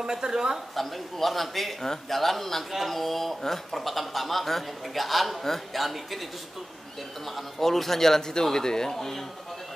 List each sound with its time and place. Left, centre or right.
0.0 s a woman's voice: centre
0.7 s a man's voice: centre
7.2 s a man's voice: centre